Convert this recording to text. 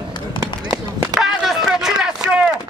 Pas de spéculation.